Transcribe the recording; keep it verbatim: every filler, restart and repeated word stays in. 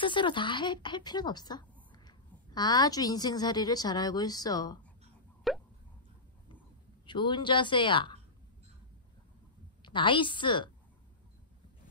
스스로 다 할, 할 필요는 없어. 아주 인생살이를 잘 알고 있어. 좋은 자세야. 나이스.